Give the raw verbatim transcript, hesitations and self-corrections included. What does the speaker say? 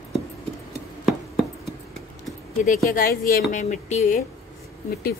ये देखिए गाइस, ये मैं मिट्टी मिट्टी।